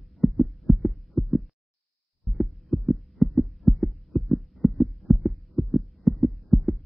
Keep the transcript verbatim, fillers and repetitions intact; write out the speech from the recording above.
(no speech)